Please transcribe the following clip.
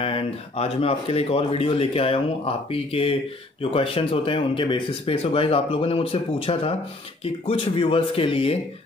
And आज मैं आपके लिए एक और वीडियो लेके आया हूँ आप ही के जो क्वेश्चंस होते हैं उनके बेसिस पे। सो गाइज, आप लोगों ने मुझसे पूछा था कि कुछ व्यूअर्स के लिए